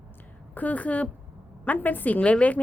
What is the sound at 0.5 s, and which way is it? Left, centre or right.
A woman's voice, left.